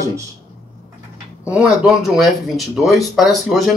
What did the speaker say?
Um é dono de um F-22, parece que hoje é